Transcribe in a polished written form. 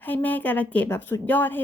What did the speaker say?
ให้แม่การะเกดแบบสุดยอดให้